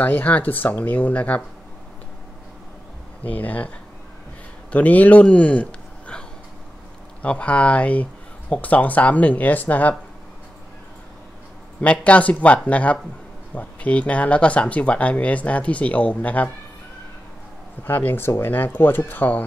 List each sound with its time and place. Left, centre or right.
0.0 s speech: left
3.3 s speech: centre
11.8 s speech: centre
17.8 s speech: left